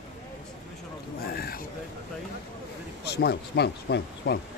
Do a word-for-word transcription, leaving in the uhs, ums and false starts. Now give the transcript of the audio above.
Well, smile, smile, smile, smile.